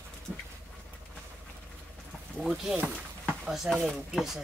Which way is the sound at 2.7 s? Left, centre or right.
Right.